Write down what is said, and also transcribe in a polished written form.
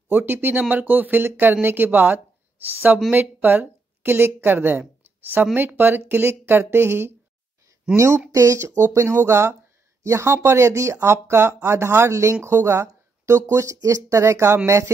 OTP number को fill करने के बाद सबमिट पर क्लिक कर दें। सबमिट पर क्लिक करते ही new page open होगा। यहाँ पर यदि आपका आधार लिंक होगा तो कुछ इस तरह का मैसेज।